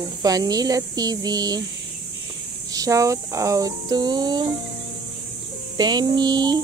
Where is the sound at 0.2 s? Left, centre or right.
Centre.